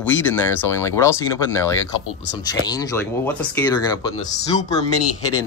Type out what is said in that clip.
Weed in there or something. Like, what else are you gonna put in there? Like a couple, some change? Like, well, what's a skater gonna put in the super mini hidden